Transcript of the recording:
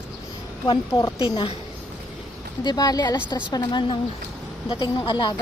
1:40 na. Hindi bale, alas 3 pa naman ng dating ng alaga.